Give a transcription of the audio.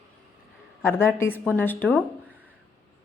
ಅರ್ಧ ಟೀ ಸ್ಪೂನಷ್ಟು.